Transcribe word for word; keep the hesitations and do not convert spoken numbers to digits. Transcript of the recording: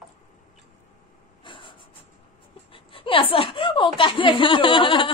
Nggak usah, mukanya gitu banget.